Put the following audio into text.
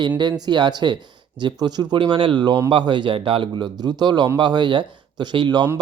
Tendency আছে যে প্রচুর পরিমাণে লম্বা হয়ে যায়, ডালগুলো দ্রুত লম্বা হয়ে যায়। তো সেই লম্বা।